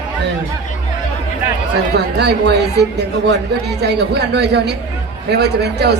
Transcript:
ทางฝั่งค่ายมวยศิษย์หนึ่งอุบลก็ดีใจกับเพื่อนด้วยช่วงนี้ ไม่ว่าจะเป็นเจ้า